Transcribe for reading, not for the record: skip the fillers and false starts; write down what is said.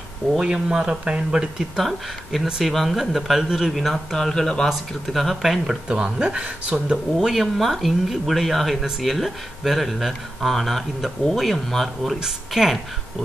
ஓஎம்ஆரை பயன்படுத்தித்தான் என்ன செய்வாங்க, இந்த பல்தேர்வு வினாத்தாள்களை வாசிக்கிறதுக்காக பயன்படுத்துவாங்க. ஸோ இந்த ஓஎம்ஆர் இங்கு விடையாக என்ன செய்யல, வரல. ஆனால் இந்த ஓஎம்ஆர் ஒரு ஸ்கேன்.